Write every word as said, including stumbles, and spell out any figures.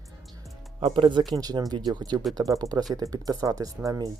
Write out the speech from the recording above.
А перед закінченням відео хотів би тебе попросити підписатись на мій.